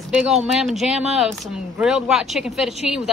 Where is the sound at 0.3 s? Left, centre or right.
Centre.